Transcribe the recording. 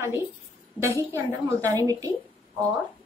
डाली दही के अंदर मुल्तानी मिट्टी और।